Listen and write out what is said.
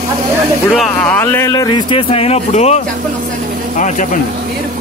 ఇప్పుడు ఆన్లైన్ లో రిజిస్ట్రేషన్ అయినప్పుడు చెప్పండి. మీరు.